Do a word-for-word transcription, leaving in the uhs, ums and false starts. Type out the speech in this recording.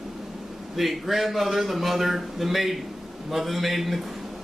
The grandmother, the mother, the maiden. Mother, the maiden, the